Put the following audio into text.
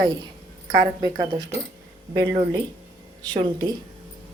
ಖಾರಕ್ಕೆ ಬೇಕಾದಷ್ಟು ಬೆಳ್ಳುಳ್ಳಿ, ಶುಂಠಿ.